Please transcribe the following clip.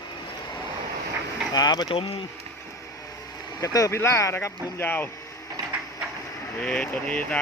พามาชม แคเตอร์พิลล่านะครับบูมยาว ตัวนี้น่า